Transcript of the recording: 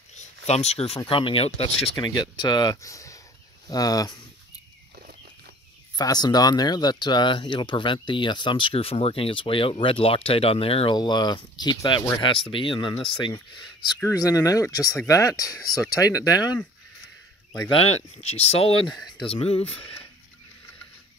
Thumb screw from coming out. That's just going to get fastened on there. That it'll prevent the thumb screw from working its way out. Red Loctite on there will keep that where it has to be. And then this thing screws in and out just like that. So tighten it down like that. She's solid, doesn't move.